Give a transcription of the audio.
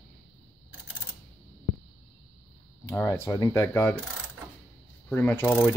All right, so I think that got pretty much all the way